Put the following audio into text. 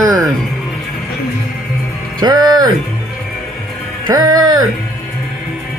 Turn! Turn! Turn!